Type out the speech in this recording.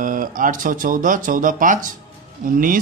8 6 14, 14 5 19।